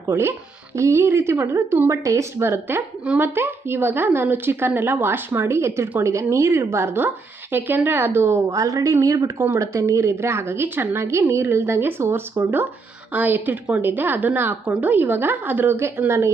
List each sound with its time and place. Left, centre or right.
0.1 s a woman's voice: right
8.4 s a woman's voice: right
13.1 s speech: right